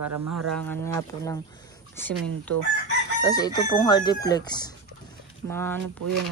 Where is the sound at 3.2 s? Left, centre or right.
Centre.